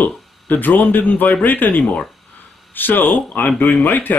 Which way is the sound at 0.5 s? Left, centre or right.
Left.